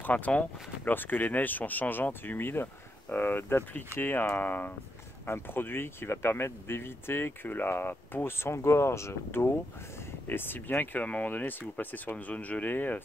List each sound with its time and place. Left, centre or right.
0.0 s speech: left
10.2 s speech: left